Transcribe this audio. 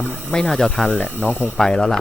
ไม่น่าจะทันแหละ น้องคงไปแล้วล่ะ